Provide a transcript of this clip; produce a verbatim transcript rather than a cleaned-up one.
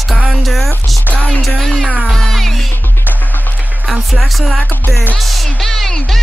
You gonna do? What you gonna do now? I'm flexing like a bitch.